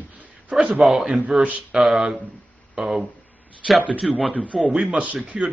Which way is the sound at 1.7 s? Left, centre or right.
Centre.